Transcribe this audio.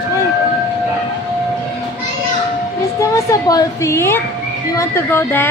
Ay. Gusto mo sa ball pit? You want to go there?